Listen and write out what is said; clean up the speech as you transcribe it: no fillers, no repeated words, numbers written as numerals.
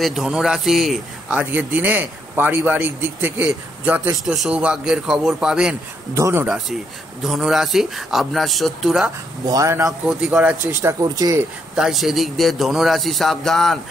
ধনুরাশি, আজকের দিনে পারিবারিক দিক থেকে যথেষ্ট সৌভাগ্যের খবর পাবেন ধনুরাশি। ধনুরাশি, আপনার শত্রুরা ভয়ানক ক্ষতি করার চেষ্টা করছে, তাই সেদিক দিয়ে ধনুরাশি সাবধান।